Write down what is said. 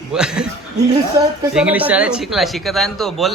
English शाळेत कशाला? English शाळेत शिकला, शिकत आहे ना तो बोल.